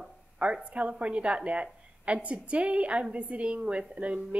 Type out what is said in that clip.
artscalifornia.net, and today I'm visiting with an